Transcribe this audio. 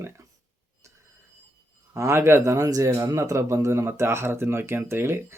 ಆಗ ಧನಂಜಯ ನನ್ನ ಹತ್ರ ಬಂದು ಮತ್ತೆ ಆಹಾರ ತಿನ್ನೋಕೆ ಅಂತ ಹೇಳಿ.